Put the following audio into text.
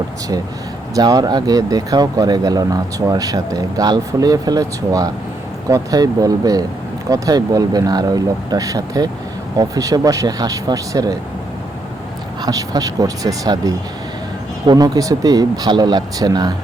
করছে। যাওয়ার আগে দেখাও করে গেল না ছোঁয়ার সাথে। গাল ফুলিয়ে ফেলে ছোঁয়া। কথাই বলবে না আর ওই লোকটার সাথে। অফিসে বসে হাঁসফাঁস ছেড়ে হাঁসফাঁস করছে সাদি। কোনো কিছুতেই ভালো লাগছে না।